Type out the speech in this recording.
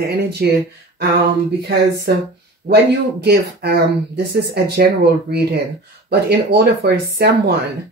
Energy, because when you give, this is a general reading, but in order for someone